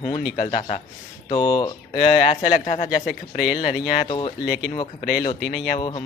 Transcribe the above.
खून निकलता था। तो ऐसा लगता था जैसे खपरेल नदियाँ हैं, तो लेकिन वो खपरेल होती नहीं है, वो हम।